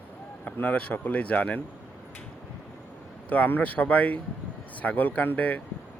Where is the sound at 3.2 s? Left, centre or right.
Left.